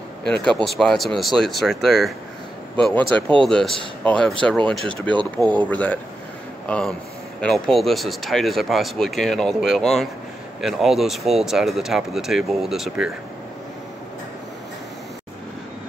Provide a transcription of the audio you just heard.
In a couple spots. I mean, the slate's right there. But once I pull this, I'll have several inches to be able to pull over that. And I'll pull this as tight as I possibly can all the way along, and all those folds out of the top of the table will disappear.